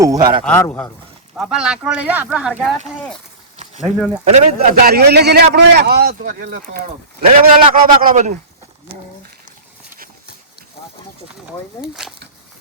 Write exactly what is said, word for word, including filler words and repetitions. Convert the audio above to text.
હારા. હારું હારું. બાપા, લાકડો લઈ લે, આપડે હરગાવા થાય. લઈ લો લે. અને ભાઈ, ધારીઓ લઈ જઈ લે આપણું યાર. હા, તો એટલે તો લઈ લે બધા લાકડો બાકડો બધું. હોય નહીં.